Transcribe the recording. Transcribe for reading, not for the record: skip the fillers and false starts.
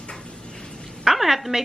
I'm gonna have to make